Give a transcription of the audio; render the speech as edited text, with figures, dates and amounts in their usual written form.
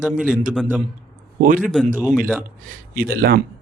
തമ്മിൽ എന്ത് ബന്ധം? ഒരു ബന്ധവുമില്ല. ഇതെല്ലാം.